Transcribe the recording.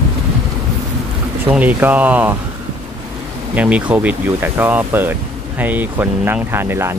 ช่วงนี้ก็ ยังมีโควิดอยู่แต่ก็เปิดให้คนนั่งทานในร้าน